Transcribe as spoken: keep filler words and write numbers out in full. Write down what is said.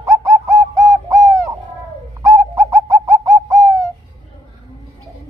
(no speech)